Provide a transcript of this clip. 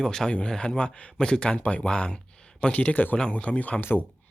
บอกชาวอยู่ท่านว่ามันคือการปล่อยวาง บางทีถ้าเกิดคนรักของคุณเขามีความสุข